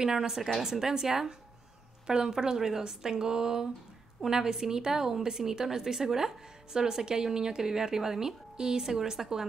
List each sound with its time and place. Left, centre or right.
0.0 s a woman's voice: centre
0.3 s a woman's voice: centre
2.0 s a woman's voice: right